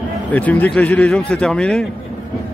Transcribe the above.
Et tu me dis que les gilets jaunes c'est terminé?